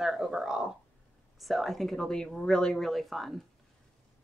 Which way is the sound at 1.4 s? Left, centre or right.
Centre.